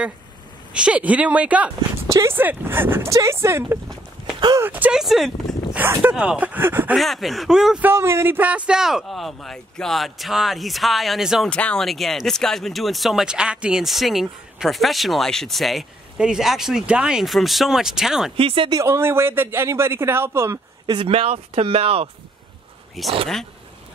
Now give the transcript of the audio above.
Shit, he didn't wake up. Jason! Jason! Jason! Oh, what happened? We were filming and then he passed out. Oh my God, Todd, he's high on his own talent again. This guy's been doing so much acting and singing, professional I should say, that he's actually dying from so much talent. He said the only way that anybody can help him is mouth to mouth. He said that?